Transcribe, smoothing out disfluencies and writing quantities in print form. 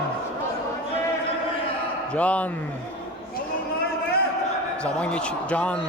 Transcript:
Can. Zaman geç. Can.